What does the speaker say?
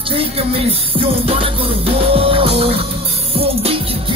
Take a minute, you don't wanna go to war. What we can do.